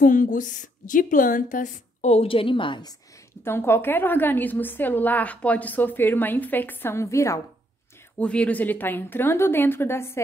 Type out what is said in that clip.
Fungos, de plantas ou de animais. Então, qualquer organismo celular pode sofrer uma infecção viral. O vírus ele está entrando dentro da